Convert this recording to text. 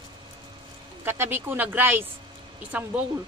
Katabi ko nag-rice. Isang bowl.